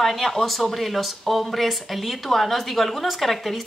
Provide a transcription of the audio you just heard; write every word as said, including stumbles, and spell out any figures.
O sobre los hombres lituanos. Digo algunas características.